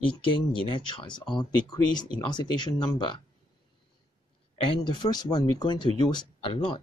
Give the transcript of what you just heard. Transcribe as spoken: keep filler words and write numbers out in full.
It gain electrons or decrease in oxidation number. And the first one we're going to use a lot.